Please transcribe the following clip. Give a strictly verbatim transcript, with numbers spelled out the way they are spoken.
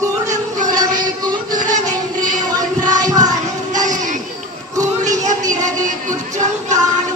கூடும் உறவு கூட்டுறவென்று ஒன்றாய் வாழுங்கள். கூடிய பிறகு குற்றம் காணும்.